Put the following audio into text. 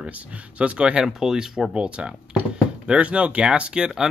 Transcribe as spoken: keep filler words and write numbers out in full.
So let's go ahead and pull these four bolts out. There's no gasket under.